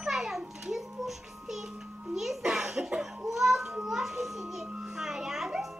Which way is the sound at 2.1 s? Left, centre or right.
Centre.